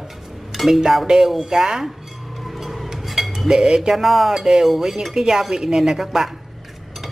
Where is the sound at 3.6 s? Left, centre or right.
Right.